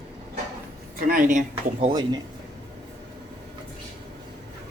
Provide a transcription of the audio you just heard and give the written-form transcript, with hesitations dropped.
ข้างหน้าอยู่นี่ไงปุ่ม power อยู่นี่